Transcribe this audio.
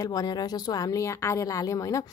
भनेर रहेछ। सो हामीले यहाँ आरएल हाल्यौँ, होइन।